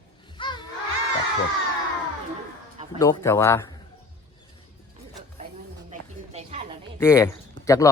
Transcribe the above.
ปัดโธ่ ดกแต่ว่า เต้ จักร